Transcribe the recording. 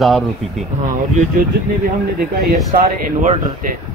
रुपये की। हाँ, और ये जो जितने भी हमने देखा है ये सारे इन्वर्टर थे।